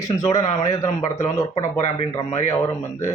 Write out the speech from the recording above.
நான் மணிரத்னம் படத்தில் வந்து ஒர்க் பண்ண போகிறேன் அப்படின்ற மாதிரி அவரும் வந்து.